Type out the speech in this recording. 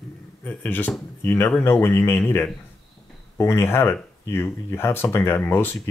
It just, you never know when you may need it. But when you have it, you have something that most